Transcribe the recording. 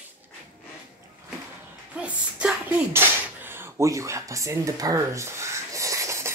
Stop me! Will you help us end the purge?